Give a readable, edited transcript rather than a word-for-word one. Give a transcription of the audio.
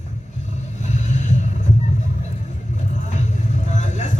നല്ല.